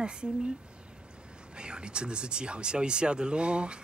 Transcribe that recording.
See me？哎呦，你真的是极好笑一下的喽。